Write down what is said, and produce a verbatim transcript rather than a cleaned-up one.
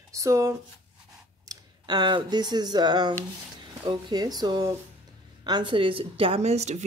So uh, this is um, okay. So answer is damaged.